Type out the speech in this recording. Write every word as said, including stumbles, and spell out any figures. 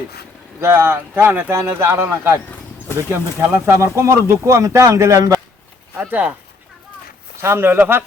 টানে টানে আড়ানা কাজ ওটা কি আপনি খেলাচ্ছে? আমার কোমর দুঃখ, আমি টান দিলে আমি। আচ্ছা, সামনে হলো ফাঁক।